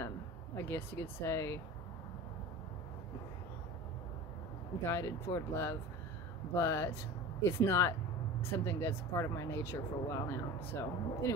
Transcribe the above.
I guess you could say, guided toward love, but it's not something that's part of my nature for a while now. So anyway.